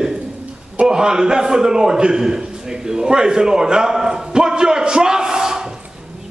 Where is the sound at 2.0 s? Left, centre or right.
Right.